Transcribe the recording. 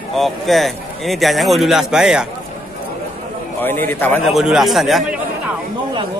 Oke, ini dianyang 18 bae ya. Oh, ini ditawarin 18-an ya.